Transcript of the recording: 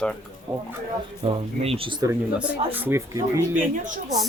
Так, оп. На іншій стороні у нас сливки білі.